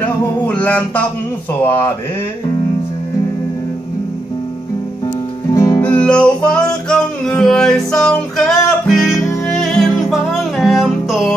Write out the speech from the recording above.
Đâu làn tóc xòa bên rèm, lầu vắng không người song khép kín vắng em tôi.